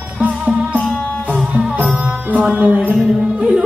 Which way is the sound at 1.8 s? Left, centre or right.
Right.